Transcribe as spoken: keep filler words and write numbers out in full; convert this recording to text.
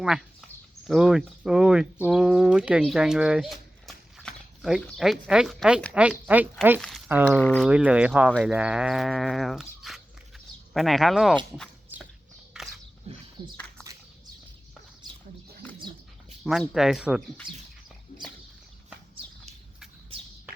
มา อุ้ยอุ้ยอุ้ยเก่งจังเลย เอ้ยเอ้ยเอ้ยเอ้ยเอ้ยเอ้ยเอ้ยเอ้ยเลยพ่อไปแล้ว ไปไหนคะลูก มั่นใจสุด